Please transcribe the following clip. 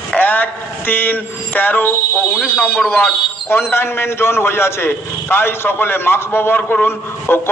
1, 3, 13 ও 19 নম্বর word containment zone হইয়াছে। তাই সকলে মাস্ক ব্যবহার করুন ও।